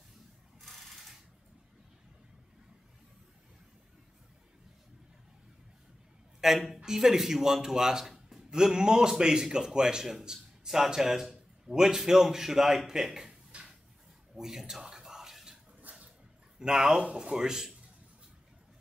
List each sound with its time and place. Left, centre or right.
0.6 s mechanisms: centre
6.4 s a woman's voice: centre
13.3 s a sound: right
14.3 s a sound: centre
15.9 s dog: right
16.5 s a man's voice: centre
17.0 s speech: right
17.4 s a man's voice: centre